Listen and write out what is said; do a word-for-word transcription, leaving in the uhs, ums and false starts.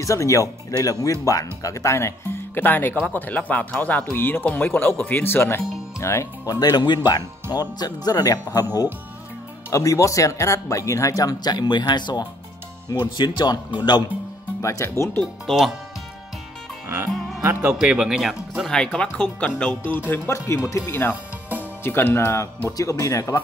Rất là nhiều. Đây là nguyên bản cả cái tai này. Cái tai này các bác có thể lắp vào tháo ra tùy ý, nó có mấy con ốc ở phía sườn này. Đấy, còn đây là nguyên bản, nó rất, rất là đẹp và hầm hố. Âm ly Bossen ét hát bảy nghìn hai trăm chạy mười hai so, nguồn xuyến tròn, nguồn đồng và chạy bốn tụ to. Đó, hát karaoke và nghe nhạc rất hay. Các bác không cần đầu tư thêm bất kỳ một thiết bị nào, chỉ cần một chiếc âm ly này các bác.